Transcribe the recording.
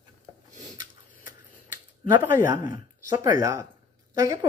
Napaka-yummy. Super love. Thank you for